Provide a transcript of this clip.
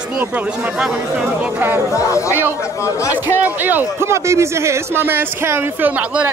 Little bro, this is my brother, you feel me? Little Cam. Hey yo, that's Cam. Hey yo, put my babies in here. This is my man's Cam, you feel me? I love that.